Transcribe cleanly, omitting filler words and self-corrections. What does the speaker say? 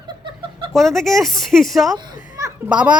কোথা থেকে এসছিস সব? বাবা।